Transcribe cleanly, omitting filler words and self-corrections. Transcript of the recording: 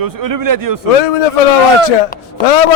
Ölümüne diyorsun. Ölümüne Fenerbahçe. Fenerbahçe.